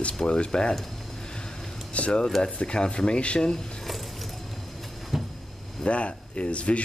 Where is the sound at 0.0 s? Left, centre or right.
Left.